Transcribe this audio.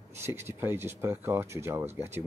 60 pages per cartridge I was getting.